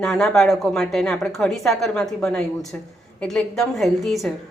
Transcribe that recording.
નાના બાળકો માટે ને આપણે ખડી સાકરમાંથી બનાવ્યું છે એટલે એકદમ હેલ્ધી છે.